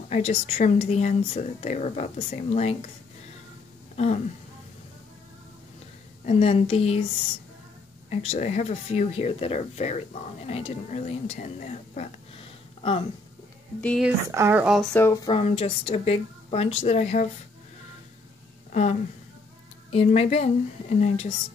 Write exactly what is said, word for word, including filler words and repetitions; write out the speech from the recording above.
I just trimmed the ends so that they were about the same length. Um, and then these, actually I have a few here that are very long and I didn't really intend that, but um, these are also from just a big bunch that I have um, in my bin, and I just